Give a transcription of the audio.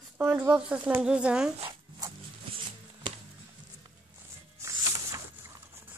SpongeBob с медуза.